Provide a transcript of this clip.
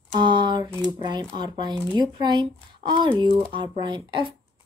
R, U prime, R prime, U prime, R, U, R prime, F.